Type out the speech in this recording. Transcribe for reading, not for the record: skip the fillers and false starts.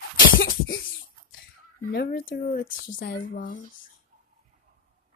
Never throw exercise balls.